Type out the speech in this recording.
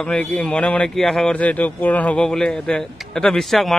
আপুনি কি মনে মনে কি আশা কৰিছে, এইটো পূৰণ হ'ব বুলি এটা বিশ্বাস।